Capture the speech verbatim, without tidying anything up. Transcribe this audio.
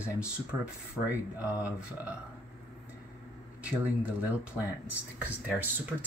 I'm super afraid of uh, killing the little plants because they're super